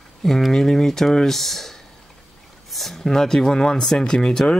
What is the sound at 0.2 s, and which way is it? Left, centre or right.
Speech, centre.